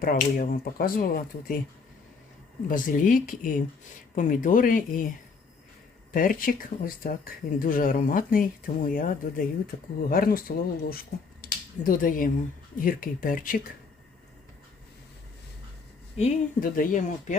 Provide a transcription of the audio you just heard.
Приправу я вам показувала. Тут і базилік, і помідори, і перчик. Ось так. Він дуже ароматний, тому я додаю таку гарну столову ложку. Додаємо гіркий перчик і додаємо 5.